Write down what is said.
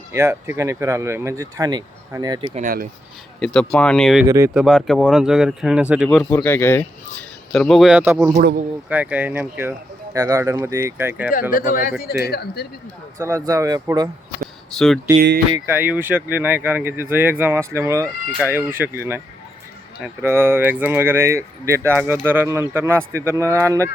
या ठिकाणी फिरायला आलो आहे, म्हणजे ठाणे ठाणे या ठिकाणी आलो आहे. इथं पाणी वगैरे, इथं बारक्या पोरांचं वगैरे खेळण्यासाठी भरपूर काय काय आहे. तर बघूया आता आपण पुढं, बघू काय काय आहे नेमकं या गार्डनमध्ये, काय काय आपल्याला बघायला भेटते. चला जाऊया पुढं. सुट्टी काय येऊ शकली नाही, कारण की तिचं एक्झाम असल्यामुळं ती काय येऊ शकली नाही. नाहीतर एक्झाम वगैरे डेट अगोदर नंतर नसते तर.